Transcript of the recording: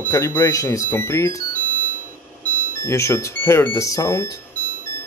Calibration is complete. You should hear the sound.